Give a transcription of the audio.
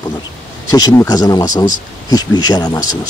Yapılır. Seçimi kazanamazsanız hiçbir işe yaramazsınız.